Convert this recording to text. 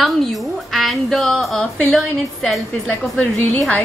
You, and the filler in itself is like of a really high